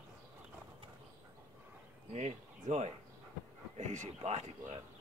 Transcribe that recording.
Zoe, è simpatico, eh.